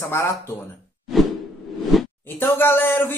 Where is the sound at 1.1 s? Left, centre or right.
Centre.